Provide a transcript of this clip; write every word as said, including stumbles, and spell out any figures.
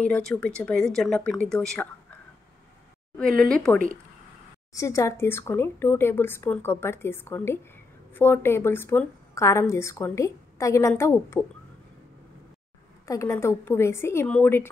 ఈరోజు చూపించబోయేది జొన్న పిండి దోశ. వెల్లుల్లి పొడి. మిక్సీ జార్ తీసుకొని two table spoon కొబ్బరి తీసుకోండి, four table spoon కారం తీసుకోండి, తగినంత ఉప్పు తగినంత ఉప్పు వేసి ఈ మూడింటిని.